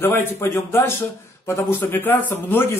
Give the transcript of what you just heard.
Давайте пойдем дальше, потому что, мне кажется, многие